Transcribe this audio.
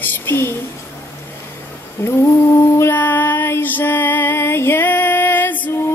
Śpi. Lulajże Jezu.